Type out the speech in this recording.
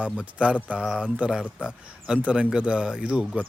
ಮತಿತಾರ್ಥ, ಅಂತರಾರ್ಥ, ಅಂತರಂಗದ ಇದು.